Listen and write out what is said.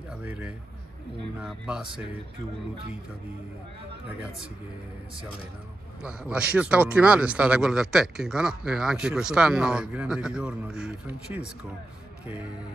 Avere una base più nutrita di ragazzi che si allenano. La scelta ottimale è stata quella del tecnico, no? Anche quest'anno. Il grande ritorno di Francesco, che